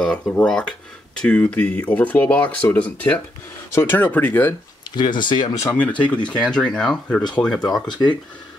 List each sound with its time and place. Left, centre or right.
0.4 s speech: centre
4.9 s speech: left
5.7 s speech: centre